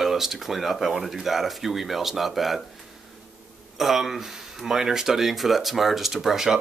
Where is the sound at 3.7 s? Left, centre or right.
Centre.